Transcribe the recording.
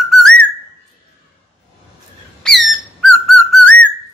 (no speech)